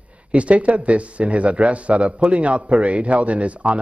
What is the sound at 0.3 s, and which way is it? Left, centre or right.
Speech, right.